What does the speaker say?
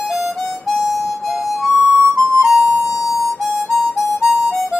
(no speech)